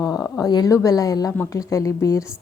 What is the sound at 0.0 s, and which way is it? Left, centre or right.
A woman's voice, left.